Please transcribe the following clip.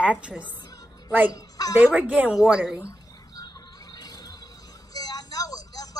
Actress. Like, they were getting watery. Yeah, I know it. That's